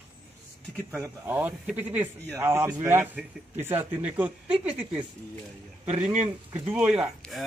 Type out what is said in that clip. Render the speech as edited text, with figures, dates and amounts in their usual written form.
Sedikit banget, Pak. Oh, tipis-tipis. Iya, alhamdulillah bisa dinego tipis-tipis. Iya. Beringin Genduwo ya, Pak.